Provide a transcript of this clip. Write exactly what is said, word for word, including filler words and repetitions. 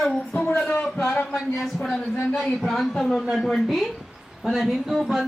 ఉప్పుగూడలో ప్రారంభం చేసుకోవడం నిజంగా ఈ ప్రాంతంలో ఉన్నటువంటి మన హిందూ బంధు.